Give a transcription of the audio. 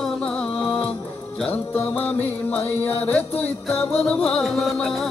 না, জানতাম আমি মাইয়া রে তুই তেমন ভালো না।